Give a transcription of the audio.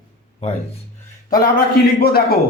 Voice. তাহলে আমরা কি লিখবো দেখো।